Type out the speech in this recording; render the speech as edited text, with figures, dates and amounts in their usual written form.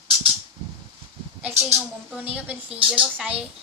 แต่สีของผมตัวนี้ก็เป็นสี yellow side.